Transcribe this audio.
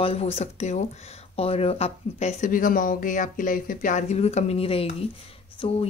हो सकते हो और आप पैसे भी कमाओगे, आपकी लाइफ में प्यार की भी कोई कमी नहीं रहेगी। सो।